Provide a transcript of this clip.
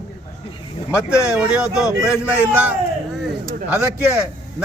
ಮತ್ತೆ ಹೊಡೆಯೋದು ಪ್ರಯೋಜನ ಇಲ್ಲ. ಅದಕ್ಕೆ.